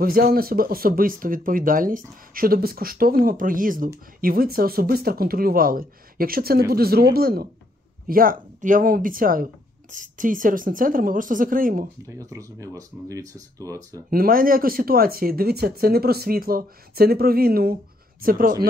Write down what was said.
Ви взяли на себе особисту відповідальність щодо безкоштовного проїзду, і ви це особисто контролювали. Якщо це не Я буде зрозумів. Зроблено, я вам обіцяю, цей сервісний центр ми просто закриємо. Да я зрозумів вас, ну дивіться ситуація. Немає ніякої ситуації. Дивіться, це не про світло, це не про війну, це про Я розумію.